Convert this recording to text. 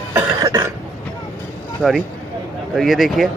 Sorry, तो ये देखिए।